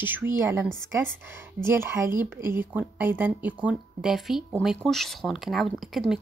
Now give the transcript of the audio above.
شوية على نص كاس ديال الحليب اللي يكون أيضا يكون دافي وما يكونش سخون. كنعاود ناكد ما.